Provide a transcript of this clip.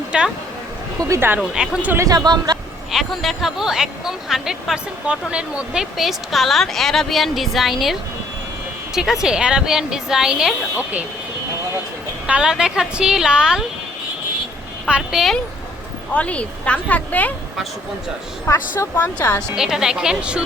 খুবই দারুণ। এখন চলে যাব আমরা, এখন দেখাবো একদম 100% কটনের মধ্যে পেস্ট কালার, অ্যারাবিয়ান ডিজাইনের, ঠিক আছে? অ্যারাবিয়ান ডিজাইনের। ওকে, কালার দেখাচ্ছি লাল, পার্পেল, অলিভ। দাম থাকবে 550। 550। এটা দেখেন।